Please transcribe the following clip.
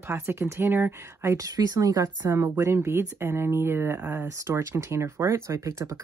Plastic container. I just recently got some wooden beads and I needed a storage container for it, so I picked up a